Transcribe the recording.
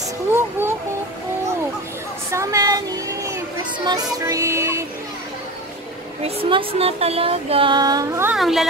Woo, woo, woo, woo. So many Christmas tree. Christmas na talaga. Ah, ang lalaki.